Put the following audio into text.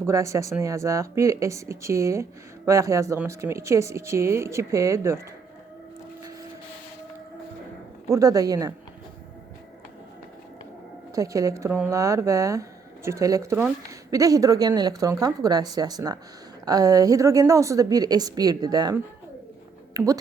Konfiqurasiyasını yazaq. 1s2, bayaq yazdığımız kimi 2s2, 2p4. Burada da yenə tək elektronlar və cüt elektron. Bir də hidrogenin elektron konfiqurasiyasına. Hidrogende onsuz da 1s1-dir də. Bu.